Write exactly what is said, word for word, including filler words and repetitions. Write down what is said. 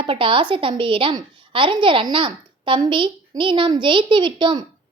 ஆசை தம்பியிடம் அறிஞர் அண்ணா, தம்பி, நீ நாம் ஜெயித்து விட்டோம்.